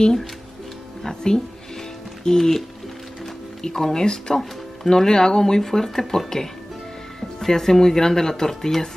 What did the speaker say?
Así. Y con esto no le hago muy fuerte porque se hace muy grande la tortilla.